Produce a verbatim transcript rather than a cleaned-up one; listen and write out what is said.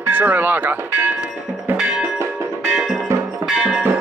Sri Lanka.